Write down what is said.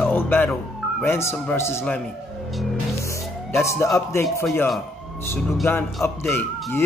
Old battle, Ransom versus Lemmy. That's the update for y'all. Sunugan update.